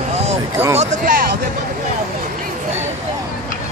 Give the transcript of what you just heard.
They gone. Above the clouds. Above the clouds.